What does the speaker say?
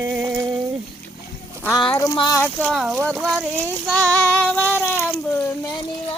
6 மாசம் ஒரு வருஷம் வரம்பு மெனி.